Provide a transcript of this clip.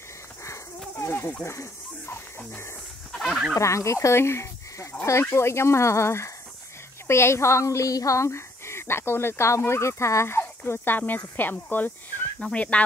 ប្រាំងគេឃើញពួកខ្ញុំស្ពាយហងលីហងដាក់កូនលើកមួយគេថាគ្រួសារមានសុភមង្គលនាំគ្នាដើរ។